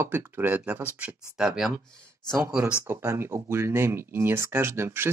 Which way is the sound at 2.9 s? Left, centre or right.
Right.